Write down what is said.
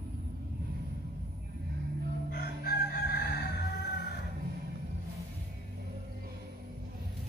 (no speech)